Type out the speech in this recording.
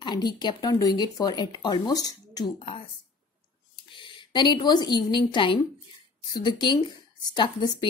And he kept on doing it for at almost 2 hours. When it was evening time, so the king stuck the spade.